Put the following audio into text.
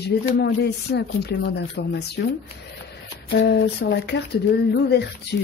Je vais demander ici un complément d'information sur la carte de l'ouverture.